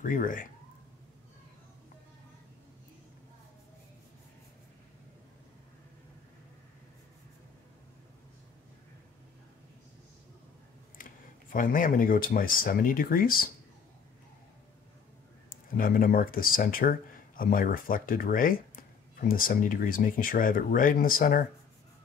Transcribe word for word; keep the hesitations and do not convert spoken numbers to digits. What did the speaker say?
Ray. Finally, I'm going to go to my seventy degrees, and I'm going to mark the center of my reflected ray from the seventy degrees, making sure I have it right in the center.